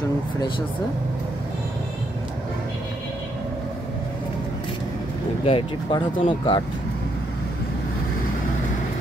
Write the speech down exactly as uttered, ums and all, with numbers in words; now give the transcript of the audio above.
Fresh আছে। গাড়িটি পাঠাতনো কাঠ।